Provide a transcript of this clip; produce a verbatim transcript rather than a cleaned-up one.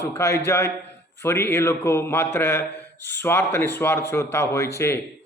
સુકાઈ જાય. ફરી એ લોકો માત્ર સ્વાર્થ અને સ્વાર્થ શોધતા હોય છે.